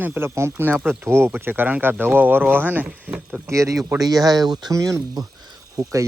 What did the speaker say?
પેલા પંપને આપણે ધોવો પડશે, કારણ કે આ દવા વાળો હે ને તો કેરીયું પડી જાય, ઉથમ્યું ને હુકાઈ.